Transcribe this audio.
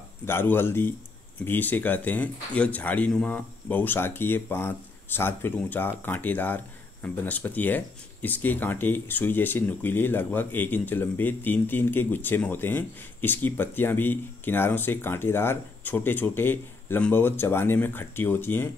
दारू हल्दी भी इसे कहते हैं। यह झाड़ीनुमा बहुशाखीय 5-7 फीट ऊंचा कांटेदार वनस्पति है। इसके कांटे सुई जैसे नुकीले, लगभग 1 इंच लंबे, 3-3 के गुच्छे में होते हैं। इसकी पत्तियां भी किनारों से कांटेदार, छोटे छोटे, लंबवत, चबाने में खट्टी होती हैं।